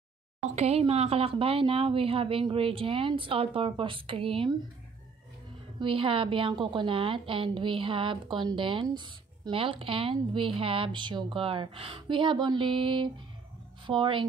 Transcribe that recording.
Okay, mga kalakbay, now we have ingredients: all-purpose cream, we have young coconut, and we have condensed milk, and we have sugar. We have only 4.